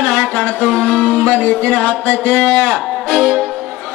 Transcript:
ಕಣ್ ತುಂಬ ನೀತಿನ ಹತ್ತೈತೆ.